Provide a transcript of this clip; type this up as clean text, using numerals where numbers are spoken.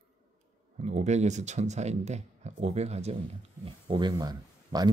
한 500에서 1000 사이인데 500 하죠, 그냥. 500만 원. 많이.